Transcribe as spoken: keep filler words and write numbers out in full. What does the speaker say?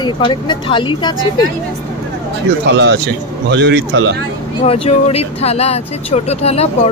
ইয়ে করে। এখানে থালি আছে কি? থালা আছে, ভজহরির থালা। ভজহরির থালা আছে, ছোট থালা, বড়।